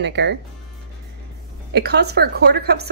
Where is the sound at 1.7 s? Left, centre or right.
Right.